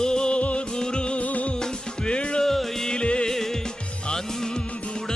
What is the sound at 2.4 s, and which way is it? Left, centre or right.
Music, centre.